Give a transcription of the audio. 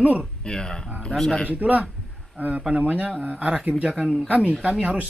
Ya, nah, dan dari situlah apa namanya arah kebijakan kami harus.